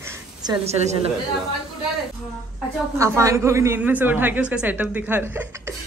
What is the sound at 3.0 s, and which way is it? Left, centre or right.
A woman's voice, centre.